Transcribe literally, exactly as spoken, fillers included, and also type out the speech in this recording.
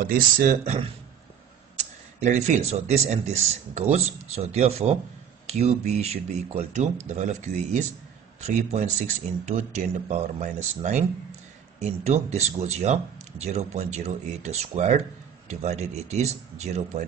This uh, electric field. So this and this goes. So therefore Q B should be equal to, the value of Q A is three point six into ten to the power minus nine into, this goes here, zero point zero eight squared divided it is zero point.